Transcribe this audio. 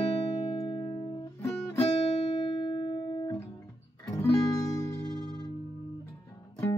(no speech)